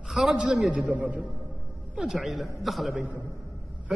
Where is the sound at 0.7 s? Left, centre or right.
Centre.